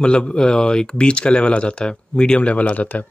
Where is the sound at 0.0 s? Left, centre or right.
Left.